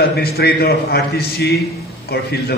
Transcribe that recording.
Administrator of RTC, Corfilda.